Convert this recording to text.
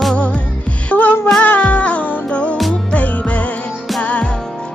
Around, oh baby. I